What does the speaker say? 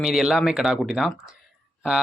மீதி எல்லாமே கிடா குட்டி தான்.